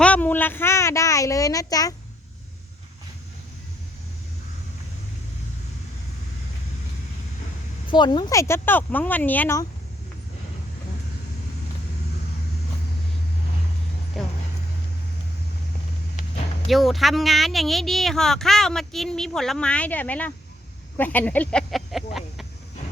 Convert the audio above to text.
พิ่มมูลค่าได้เลยนะจ๊ะ ฝนต้องใส่จะตกมั้งวันนี้เนาะ อยู่ทำงานอย่างนี้ดีห่อข้าวมากินมีผลไม้ด้วยไหมล่ะ แขวนไว้เลย กล้วย